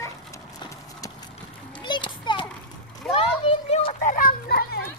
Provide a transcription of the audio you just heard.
Blixten! Jag låta ramla.